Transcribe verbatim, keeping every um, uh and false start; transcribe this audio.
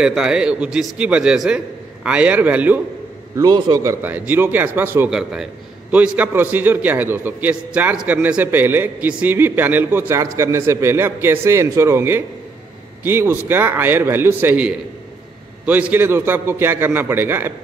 रहता है, जिसकी वजह से I R value low show करता है, जीरो के आसपास शो करता है। तो इसका प्रोसीजर क्या है दोस्तों, कि चार्ज करने से पहले, किसी भी पैनल को चार्ज करने से पहले आप कैसे इंश्योर होंगे कि उसका I R value सही है। तो इसके लिए दोस्तों आपको क्या करना पड़ेगा,